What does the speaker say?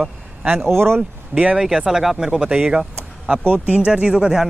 And overall DIY कैसा लगा आप मेरे को बताइएगा। आपको 3-4 चीज़ों का ध्यान।